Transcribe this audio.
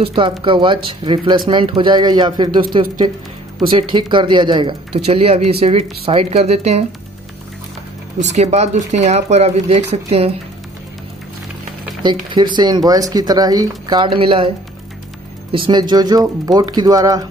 दोस्तों आपका watch replacement हो जाएगा या फिर दोस्तों उसे ठीक कर दिया जाएगा। तो चलिए अभी इसे भी साइड कर देते हैं। उसके बाद दोस्तों यहाँ पर अभी देख सकते हैं एक फिर से इनवॉइस की तरह ही कार्ड मिला है। इसमें जो जो बोट के द्वारा।